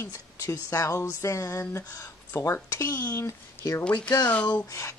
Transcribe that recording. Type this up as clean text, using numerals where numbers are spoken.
2014. Here we go.